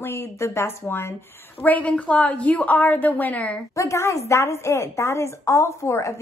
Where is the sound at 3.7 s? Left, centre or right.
Left.